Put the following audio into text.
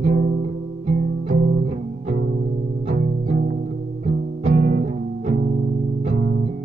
(no speech)